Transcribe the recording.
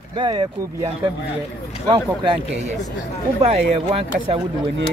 Bɛɛ yɛ kɔ bi anka bi yɛ wankɔ koraa nkɛyɛ. Wobaeɛ wankasa wode w'ani.